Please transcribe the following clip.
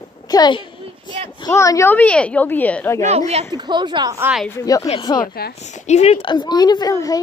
Okay. Hold on, you'll be it. You'll be it again. No, we have to close our eyes and we can't see, okay? Even if I'm